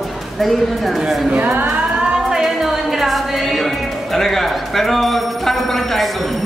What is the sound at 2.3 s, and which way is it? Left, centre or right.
Music, centre.